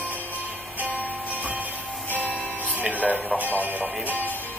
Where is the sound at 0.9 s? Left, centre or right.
Right.